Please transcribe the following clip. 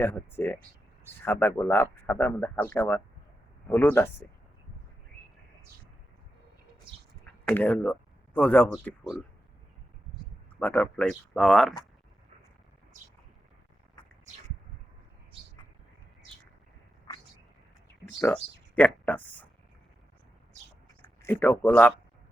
এটা হচ্ছে সাদা গোলাপ, সাদার মধ্যে হালকা আবার হলুদ আছে। এটা হলো প্রজাপতি ফুল, বাটারফ্লাই ফ্লাওয়ার। এটা ক্যাকটাস, এটাও গোলাপ।